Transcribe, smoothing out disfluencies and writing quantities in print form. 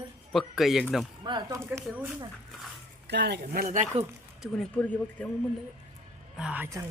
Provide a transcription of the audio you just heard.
पक्क एकदम. मला तोंड कसं होऊ ना काय का मला दाखव. तिकडून एक पोरगी बघते, त्यामुळे म्हणलं हा चांगलं.